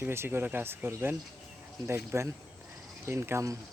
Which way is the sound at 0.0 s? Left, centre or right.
Right.